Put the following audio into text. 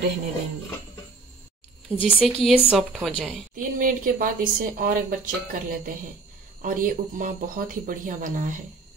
रहने देंगे, जिससे कि ये सॉफ्ट हो जाए। 3 मिनट के बाद इसे और एक बार चेक कर लेते हैं और ये उपमा बहुत ही बढ़िया बना है।